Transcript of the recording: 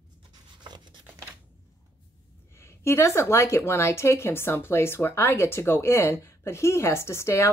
He doesn't like it when I take him someplace where I get to go in, but he has to stay